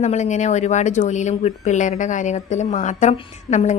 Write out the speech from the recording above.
നമ്മളിങ്ങനെ ഒരുപാട് ജോലിയിലും പിള്ളേരുടെ കാര്യത്തിലും മാത്രം നമ്മളിങ്ങനെ.